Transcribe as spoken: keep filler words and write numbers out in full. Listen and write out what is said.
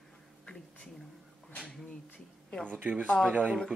Klící, no, jako hnící. Jo. Od té doby, co jsme dělali A kolik